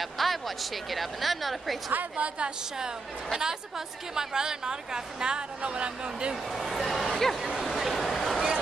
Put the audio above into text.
Up. I watch Shake It Up, and I'm not afraid to I love that show. And I was supposed to get my brother an autograph, and now I don't know what I'm going to do. Yeah.